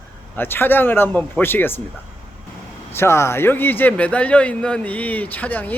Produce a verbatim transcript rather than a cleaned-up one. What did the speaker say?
아, 차량을 한번 보시겠습니다. 자, 여기 이제 매달려 있는 이 차량이